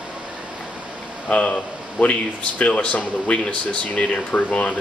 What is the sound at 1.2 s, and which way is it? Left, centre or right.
Speech, left.